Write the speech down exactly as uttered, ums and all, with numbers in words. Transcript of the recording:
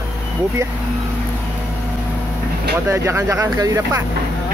Bobi lah. Kata jarang-jarang sekali dapat.